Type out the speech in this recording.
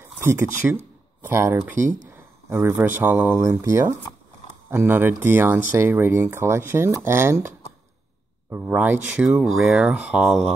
Pikachu, Caterpie, a Reverse Holo Olympia, another Diancie Radiant Collection, and Raichu Rare Holo.